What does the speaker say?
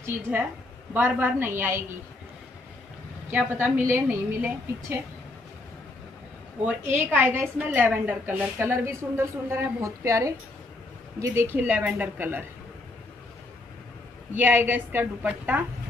चीज है, बार बार नहीं आएगी, क्या पता मिले नहीं मिले पीछे। और एक आएगा इसमें lavender colour, colour भी सुंदर सुंदर है, बहुत प्यारे। ये देखिए लेवेंडर कलर, ये आएगा इसका दुपट्टा।